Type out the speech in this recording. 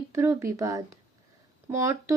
তীব্র বিবাদ। মর্ত।